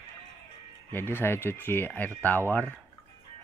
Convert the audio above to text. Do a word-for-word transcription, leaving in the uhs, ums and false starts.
Jadi saya cuci air tawar.